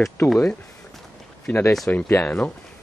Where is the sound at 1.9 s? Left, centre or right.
Left.